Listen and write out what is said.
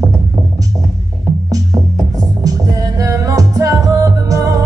Soudainement ta robe.